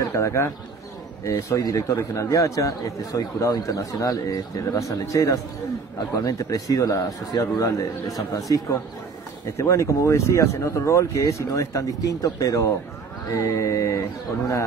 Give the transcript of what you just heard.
Cerca de acá. Soy director regional de Hacha, soy jurado internacional de razas lecheras, actualmente presido la Sociedad Rural de San Francisco. Bueno, y como vos decías, en otro rol que es y no es tan distinto, pero con una